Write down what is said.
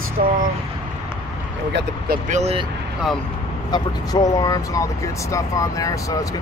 Install. And we got the billet upper control arms and all the good stuff on there. So it's going